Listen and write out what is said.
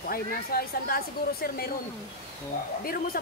Ay, nasa 100 siguro, sir, meron. Biro mo sa